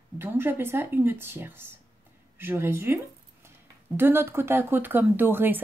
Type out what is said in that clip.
Donc j'appelle ça une tierce. Je résume. Deux notes côte à côte comme do, ré, ça